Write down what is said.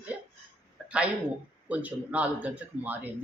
Time కొంచెం 4 గంటలకు మారింది.